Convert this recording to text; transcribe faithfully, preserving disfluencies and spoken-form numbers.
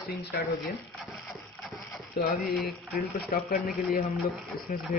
Swing start हो गया। तो अभी क्रिल को स्टॉप करने के लिए हम लोग इसमें से।